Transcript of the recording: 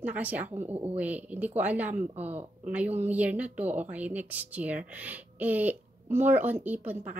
Na kasi akong uuwi. Hindi ko alam, oh, ngayong year na to o kaya next year. Eh, more on ipon pa.